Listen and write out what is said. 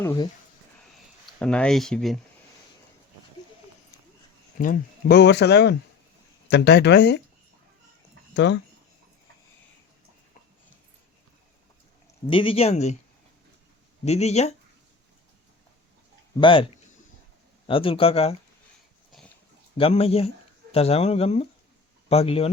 ચાલુ છે અને આઈશી બેન એમ બહુ વરસાદ આવ્યો ને, તને ટાઈટ વાય છે તો? દીદી ક્યાં જઈ? દીદી ક્યાં? બહાર. અતુલ કાકા ગામમાં ગયા. તાર જવાનું ગામમાં ભાગ લેવાનો.